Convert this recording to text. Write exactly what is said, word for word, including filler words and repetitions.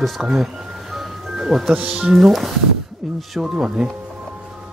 ですかね。私の印象ではね。